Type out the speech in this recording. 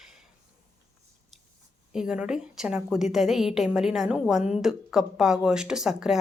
ಈಗ ನೋಡಿ, ಚೆನ್ನಾಗಿ ಕುದೀತಾ ಇದೆ. ಈ ಟೈಮಲ್ಲಿ ನಾನು 1 ಕಪ್ ಆಗುವಷ್ಟು ಸಕ್ಕರೆ.